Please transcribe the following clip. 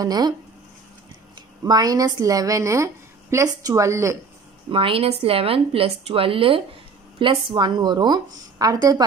Minus 11 plus 12, minus 11 plus 12 plus 1 வரும். அடுத்தது.